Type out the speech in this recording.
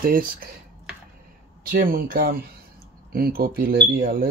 Ce mâncam în copilărie.